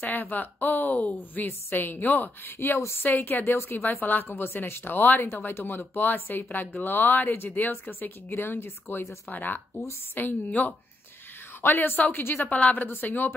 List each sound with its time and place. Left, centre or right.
0.0 s a woman's voice: left